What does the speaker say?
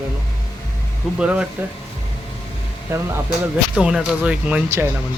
खूप बरं वाटतं, कारण आपल्याला व्यक्त होण्याचा जो एक मंच आहे ना. म्हणजे.